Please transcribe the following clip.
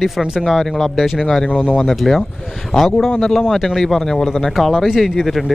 ഡിഫറൻസും കാര്യങ്ങളും അപ്ഡേഷനും കാര്യങ്ങളൊന്നും വന്നിട്ടില്ല. ആ കൂടെ വന്നിട്ടുള്ള മാറ്റങ്ങൾ ഈ പറഞ്ഞ പോലെ തന്നെ കളർ ചേഞ്ച് ചെയ്തിട്ടുണ്ട്.